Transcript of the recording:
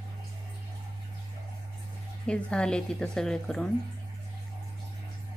हे झाले तिथं सगळे करून.